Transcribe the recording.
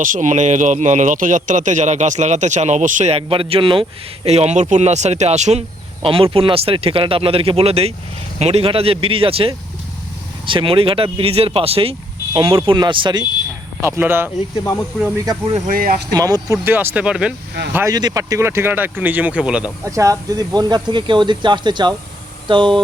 মানে রথযাত্রাতে যারা গাছ লাগাতে চান অবশ্যই একবারের জন্য এই অম্বরপুর নার্সারিতে আসুন। অম্বরপুর নার্সারির ঠিকানাটা আপনাদেরকে বলে দেই। মড়িঘাটা যে ব্রিজ আছে, সে মড়িঘাটা ব্রিজের পাশেই অম্বরপুর নার্সারি। আপনারা এদিক থেকে মামুদপুর অম্বিকাপুর হয়ে আসতে মামুদপুর দিয়ে আসতে পারবেন। ভাই যদি পার্টিকুলার ঠিকানাটা একটু নিজে মুখে বলে দাও। আচ্ছা, যদি বনগাঁ থেকে কেউ ওদিক থেকে আসতে চাও তো